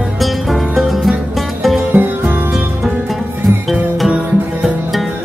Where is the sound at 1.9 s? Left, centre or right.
Right.